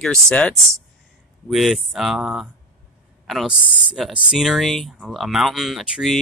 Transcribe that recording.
Sets with, I don't know, scenery, a mountain, a tree.